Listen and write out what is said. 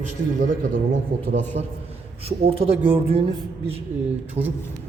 60'lı yıllara kadar olan fotoğraflar. Şu ortada gördüğünüz bir çocuk.